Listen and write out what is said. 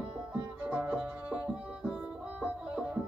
(no speech)